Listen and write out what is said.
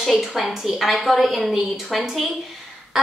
Shade 20, and I got it in the 20.